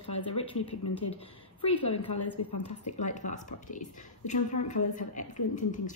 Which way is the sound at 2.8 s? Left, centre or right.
Left.